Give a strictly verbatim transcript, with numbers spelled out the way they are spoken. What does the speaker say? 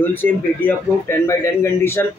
Dual SIM, P T A approve, ten by ten condition.